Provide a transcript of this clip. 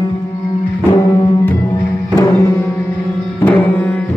(no speech)